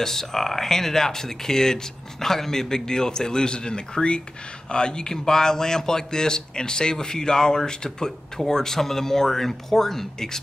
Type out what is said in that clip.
Hand it out to the kids. It's not going to be a big deal if they lose it in the creek. You can buy a lamp like this and save a few dollars to put towards some of the more important